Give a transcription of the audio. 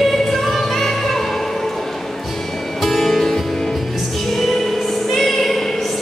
Don't let go. Just kiss me.